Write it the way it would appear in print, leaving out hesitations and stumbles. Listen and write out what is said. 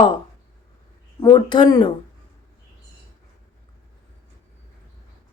মূর্ধন্য।